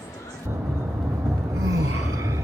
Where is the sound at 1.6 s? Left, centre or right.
Right.